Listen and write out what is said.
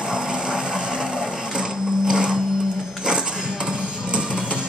(no speech)